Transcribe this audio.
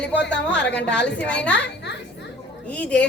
వెళ్ళిపోతాము, అరగంట ఆలస్యమైనా ఈ దేశ.